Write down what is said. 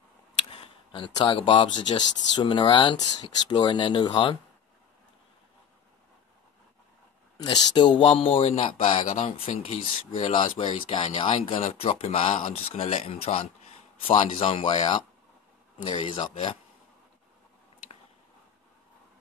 And the tiger barbs are just swimming around, exploring their new home. There's still one more in that bag. I don't think he's realised where he's going yet. I ain't going to drop him out. I'm just going to let him try and find his own way out. There he is up there.